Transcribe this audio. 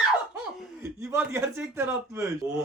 İban gerçekten atmış.